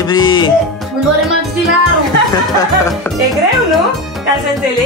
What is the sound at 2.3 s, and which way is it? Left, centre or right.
Speech, centre.